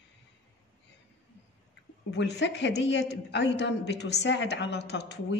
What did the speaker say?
والفاكهة ديت أيضا بتساعد على تطوير.